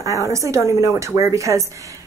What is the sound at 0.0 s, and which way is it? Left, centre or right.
Speech, right.